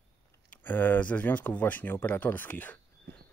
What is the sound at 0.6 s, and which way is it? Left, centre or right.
Speech, left.